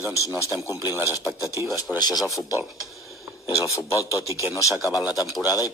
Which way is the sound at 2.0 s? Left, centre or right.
Left.